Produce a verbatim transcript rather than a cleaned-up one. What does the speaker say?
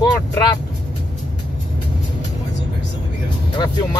Contrato. Aquela filmagem.